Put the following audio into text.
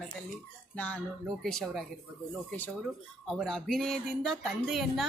ನಾನು ಲೋಕೇಶ್ ಅವರಾಗಿರ್ಬೋದು, ಲೋಕೇಶ್ ಅವರು ಅವರ ಅಭಿನಯದಿಂದ ತಂದೆಯನ್ನು.